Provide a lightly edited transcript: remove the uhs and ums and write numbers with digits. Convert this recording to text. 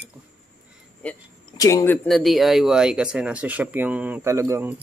Chain whip na DIY kasi nasa shop yung talagang.